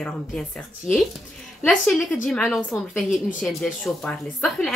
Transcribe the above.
راهم bien sertis. La chaîne اللي كتجي مع l'ensemble فهي une chaîne ديال ال Chopard للصح.